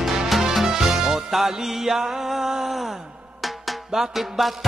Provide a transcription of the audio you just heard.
O Talia, bakit ba